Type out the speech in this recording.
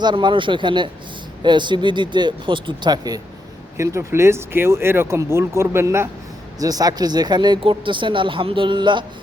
মানুষ ওইখানে সিভি দিতে প্রস্তুত থাকে। কিন্তু প্লিজ কেউ এরকম ভুল করবেন না যে চাকরি যেখানেই করতেছেন আলহামদুলিল্লাহ।